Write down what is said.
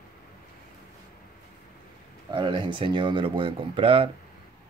Ahora les enseño dónde lo pueden comprar.